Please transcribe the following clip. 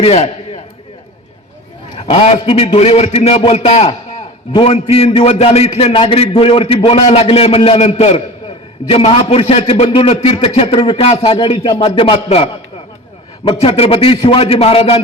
आहे. आज तुम्ही धुळेवरती न बोलता 2-3 दिवस झाले इथले नागरिक धुळेवरती बोलायला लागले म्हणल्यानंतर जे महापुरुषाचे बंधून तीर्थक्षेत्र विकास आघाडीच्या माध्यमातून मग छत्रपती शिवाजी महाराजांच्या.